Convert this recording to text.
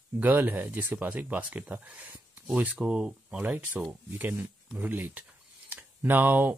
Girl है जिसके पास एक बास्केट था, वो इसको, alright, so you can relate. Now.